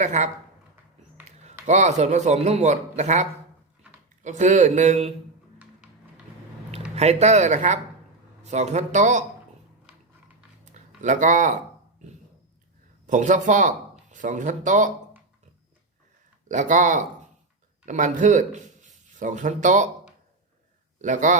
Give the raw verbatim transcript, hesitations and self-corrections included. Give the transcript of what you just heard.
นะครับ ก็ส่วนผสมทั้งหมดนะครับ ก็คือหนึ่ง ไฮเตอร์นะครับสองช้อนโต๊ะ แล้วก็ ผงซักฟอกสองช้อนโต๊ะ แล้วก็ น้ำมันพืชสองช้อนโต๊ะ แล้วก็